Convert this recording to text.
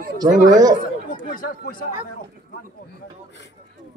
Chang ro.